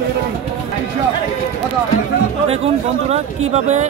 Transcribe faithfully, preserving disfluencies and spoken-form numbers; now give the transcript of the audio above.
দেখুন বন্ধুরা, কিভাবে।